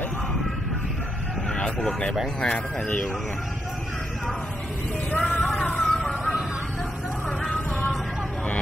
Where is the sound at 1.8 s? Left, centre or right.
Centre.